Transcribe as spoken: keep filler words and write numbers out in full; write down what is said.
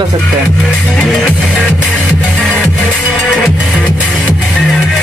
कर सकते हैं।